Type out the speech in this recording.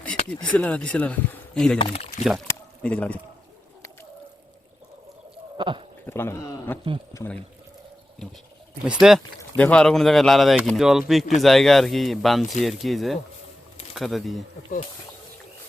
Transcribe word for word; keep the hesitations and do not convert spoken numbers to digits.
দিছে লারা, দিছে লারা, এই যাই যাই দিছে লারা, এই যাই লারা দিছে। বুঝতে দেখো আরো কোনো জায়গায় লারা দেয় কিনা। অল্প একটু জায়গা আর কি বানছি আর কি, এই যে খাতা দিয়ে।